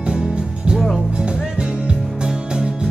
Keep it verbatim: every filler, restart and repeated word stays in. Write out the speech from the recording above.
World.